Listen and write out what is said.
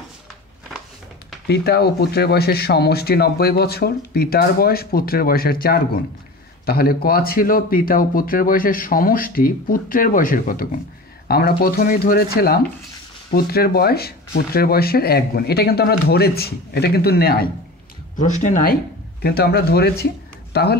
পিতা ও পুত্রের বয়সের সমষ্টি 90 বছর, পিতার বয়স পুত্রের বয়সের 4 গুণ। তাহলে ক ছিল পিতা ও পুত্রের বয়সের সমষ্টি পুত্রের বয়সের কত গুণ? আমরা প্রথমেই ধরেছিলাম পুত্রের বয়স পুত্রের বয়সের 1 গুণ। এটা কিন্তু আমরা ধরেছি, এটা কিন্তু নাই, প্রশ্নে নাই, কিন্তু আমরা ধরেছি। তাহলে।